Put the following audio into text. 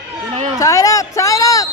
Tie it up, tie it up.